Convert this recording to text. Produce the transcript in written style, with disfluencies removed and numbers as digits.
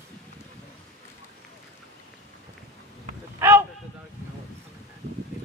Out! The dogs know what's coming next.